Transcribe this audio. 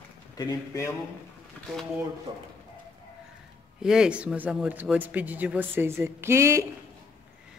Aquele empeno ficou morto. E é isso, meus amores. Vou despedir de vocês aqui.